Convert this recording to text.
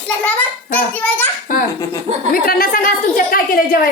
हा. मित्रांना सांगा आज तुमच्यात काय केलंय जेवायला.